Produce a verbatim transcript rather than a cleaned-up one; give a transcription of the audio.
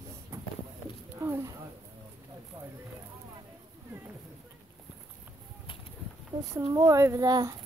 Oh. There's some more over there.